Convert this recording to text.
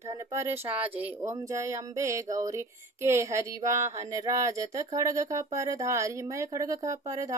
पर साजे। ओम जय अम्बे गौरी के हरिवाहन राजत खड़ग खपर धारी मैं खड़ग खपर।